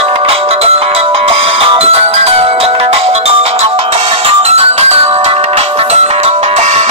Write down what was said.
(no speech)